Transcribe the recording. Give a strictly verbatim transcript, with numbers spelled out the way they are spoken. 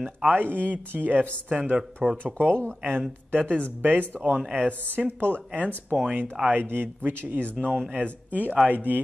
I E T F standard protocol, and that is based on a simple endpoint I D, which is known as E I D.